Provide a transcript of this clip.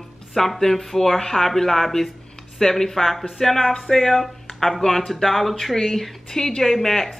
Something for Hobby Lobby's 75% off sale. I've gone to Dollar Tree, TJ Maxx,